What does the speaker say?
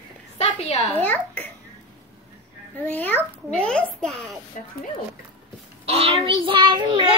Sapia. Milk? Milk? Where's that? That's milk. Every time.